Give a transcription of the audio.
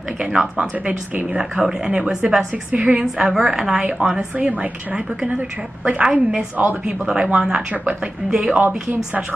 Again, not sponsored, they just gave me that code and it was the best experience ever. And I honestly am like, should I book another trip? Like, I miss all the people that I went on that trip with. Like, they all became such